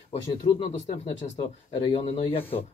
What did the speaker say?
Właśnie trudno dostępne często rejony. No i jak to?